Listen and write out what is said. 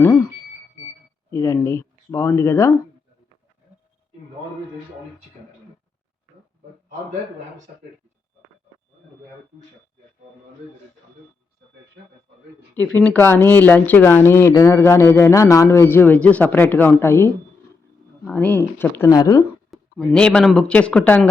ఇదండి, బాగుంది కదా. In non-veg, there is only chicken available. But for that, we have a separate kitchen for that also. And we have two chefs there. For non-veg, there is only separate chef, and for veg, there is tiffin కానీ, lunch కానీ, dinner కానీ ఏదైనా non veg, veg సపరేట్గా ఉంటాయి అని చెప్తున్నారు. ముందే మనం బుక్ చేసుకుంటాం.